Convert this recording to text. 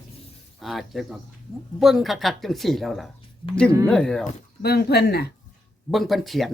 57เบิ่งคักๆจังซี่แล้วล่ะ จึงเลยแล้ว เบิ่งเพิ่นน่ะ เบิ่งเพิ่นเขียน